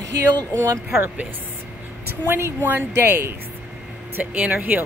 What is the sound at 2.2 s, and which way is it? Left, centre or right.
Speech, right.